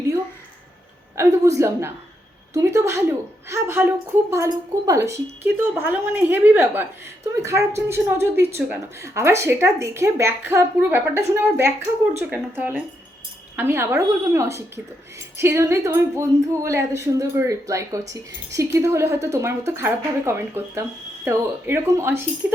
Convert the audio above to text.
Video আমি তো বুঝলাম না। তুমি তো ভালো, হ্যাঁ ভালো, খুব ভালো, খুব ভালো, শিক্ষিত ভালো মানে হেভি ব্যাপার। তুমি খারাপ জিনিসে নজর দিচ্ছ কেন? আবার সেটা দেখে ব্যাখ্যা, পুরো ব্যাপারটা শুনে আবার ব্যাখ্যা করছো কেন? তাহলে আমি আবারও বলবো আমি অশিক্ষিত, সেই জন্যই তোমার বন্ধু বলে এত সুন্দর করে রিপ্লাই করছি। শিক্ষিত হলে হয়তো তোমার মতো খারাপভাবে কমেন্ট করতাম। তো এরকম অশিক্ষিত।